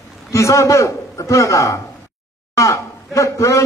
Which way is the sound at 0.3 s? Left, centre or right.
Left.